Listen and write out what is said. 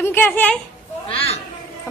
तुम कैसे आई? हाँ।